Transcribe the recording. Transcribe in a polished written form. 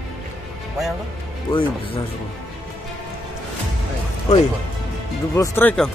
Lumayan kan? Woi, besar. Woi, double strike kah?